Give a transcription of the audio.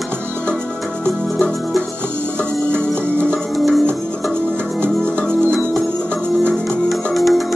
(no speech)